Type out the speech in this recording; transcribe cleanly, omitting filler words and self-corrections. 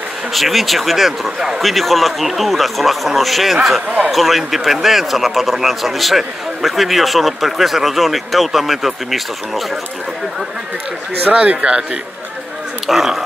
Si vince qui dentro, quindi con la cultura, con la conoscenza, con la indipendenza, la padronanza di sé. Ma quindi io sono per queste ragioni cautamente ottimista sul nostro futuro. Sradicati.